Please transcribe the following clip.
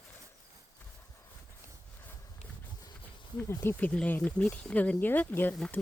ที่ฟินแลนด์มีที่เดินเยอะๆนะทุก